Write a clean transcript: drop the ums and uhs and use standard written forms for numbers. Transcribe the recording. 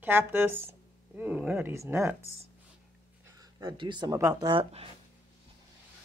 Cap this. Ooh, where are these nuts? Gotta do something about that.